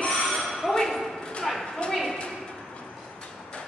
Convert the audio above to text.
Go in. Good. Go in.